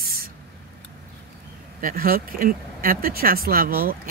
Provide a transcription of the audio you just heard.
That hook in, at the chest level.